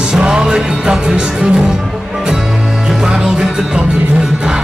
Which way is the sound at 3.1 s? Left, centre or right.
Centre.